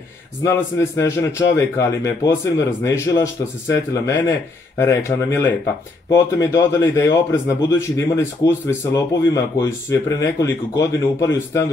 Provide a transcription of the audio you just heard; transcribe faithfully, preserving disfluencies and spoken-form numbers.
Znala sam da je Snežana čovek, ali me je posebno raznežila što se setila mene, rekla nam je Lepa. Potom je dodala i da je oprezna budući da imala iskustvo i sa lopovima koji su je pre nekoliko godina upali u stan.